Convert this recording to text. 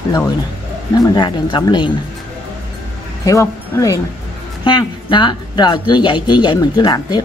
Lùi nè, nó mình ra đường cong liền nè, hiểu không? Nó liền nè ha. Đó, rồi cứ vậy mình cứ làm tiếp.